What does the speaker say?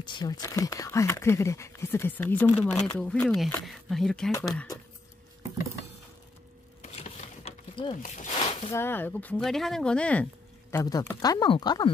옳지, 옳지. 그래. 아야, 그래, 그래. 됐어, 됐어. 이 정도만 해도 훌륭해. 이렇게 할 거야. 지금 제가 이거 분갈이 하는 거는 나 여기다 깔망 깔았나?